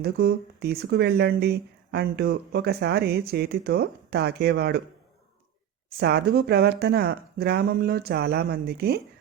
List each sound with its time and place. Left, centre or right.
0.0 s speech: right
6.0 s speech: right